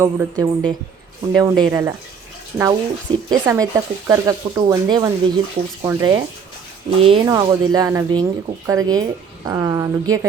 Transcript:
ಹೋಗ್ಬಿಡುತ್ತೆ ಉಂಡೆ ಉಂಡೆ ಉಂಡೆ ಇರಲ್ಲ. ನಾವು ಸಿಪ್ಪೆ ಸಮೇತ ಕುಕ್ಕರ್ಗೆ ಹಾಕ್ಬಿಟ್ಟು ಒಂದೇ ಒಂದು ವಿಜಿಲ್ ಕೂಗಿಸ್ಕೊಂಡ್ರೆ ಏನೂ ಆಗೋದಿಲ್ಲ. ನಾವು ಹೆಂಗೆ ಕುಕ್ಕರ್ಗೆ ನುಗ್ಗೆಕಾಯಿ.